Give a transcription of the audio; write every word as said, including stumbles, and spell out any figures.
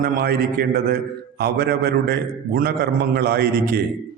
അടിസ്ഥാനമായിരിക്കേണ്ടത് അവരവരുടെ ഗുണകർമ്മങ്ങളായിരിക്കെ.